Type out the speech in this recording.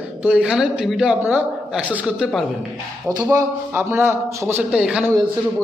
তো এখানে টিভিটা আপনারা অ্যাক্সেস করতে পারবেন, অথবা আপনারা সোফা সেটটা এখানেও এল শেপে।